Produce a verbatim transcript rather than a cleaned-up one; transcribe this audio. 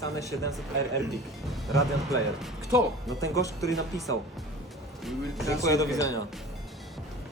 siedemset R R Peak. Radiant Player. Kto? No ten gość, który napisał. Dziękuję, do widzenia.